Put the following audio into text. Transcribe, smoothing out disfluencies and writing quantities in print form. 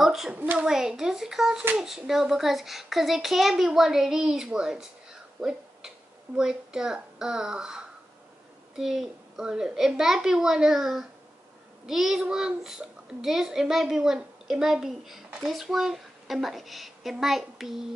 No, wait, does it color change? No, because it can be one of these ones with the thing on it. It might be one of these ones. This, it might be one. It might be this one. It might be.